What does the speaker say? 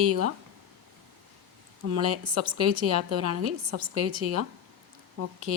ചെയ്യുക. നമ്മളെ സബ്സ്ക്രൈബ് ചെയ്യാത്തവരാണെങ്കിൽ സബ്സ്ക്രൈബ് ചെയ്യുക. ഓക്കെ.